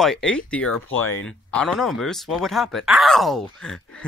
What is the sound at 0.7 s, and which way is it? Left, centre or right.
Speech, left.